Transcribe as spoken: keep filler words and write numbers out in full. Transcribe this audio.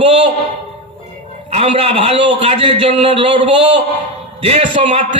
আমরা ভালো কাজের জন্য লড়ব, দেশ ও মাতৃ।